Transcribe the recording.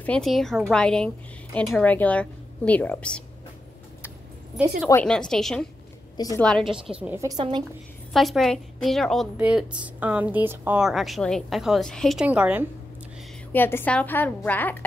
Fancy, her riding, and her regular lead ropes. This is ointment station. This is ladder just in case we need to fix something. Fly spray. These are old boots. These are actually, I call this Haystring Garden. We have the saddle pad rack.